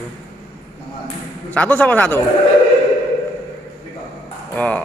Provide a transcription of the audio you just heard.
Satu sama satu. Oh.